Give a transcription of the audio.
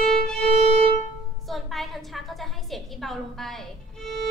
ส่วนปลายคันชักก็จะให้เสียงที่เบาลงไป